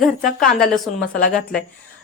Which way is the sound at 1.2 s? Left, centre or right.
Left.